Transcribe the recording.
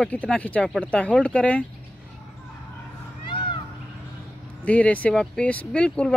कितना खिंचाव पड़ता है, होल्ड करें, धीरे से वापस, बिल्कुल।